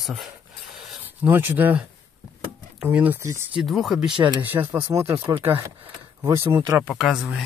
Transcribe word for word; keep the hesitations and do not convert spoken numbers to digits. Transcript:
Ночью до минус тридцати двух обещали. Сейчас посмотрим, сколько восемь утра показывает.